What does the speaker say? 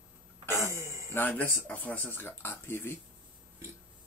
En anglais, en français, c'est APV.